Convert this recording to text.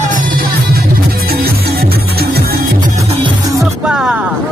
Apa?